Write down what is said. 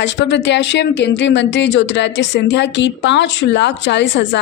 भाजपा प्रत्याशी एवं केंद्रीय मंत्री ज्योतिरादित्य सिंधिया की 5,40,000।